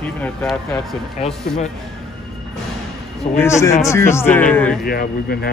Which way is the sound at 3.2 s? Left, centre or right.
Centre.